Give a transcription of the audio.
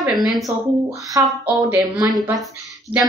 A mentor who have all the money, but the